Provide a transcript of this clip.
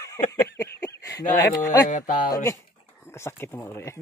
Na, tao. Kasakit mo rin.